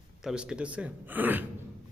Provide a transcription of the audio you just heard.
তাবিজ কেটেছে?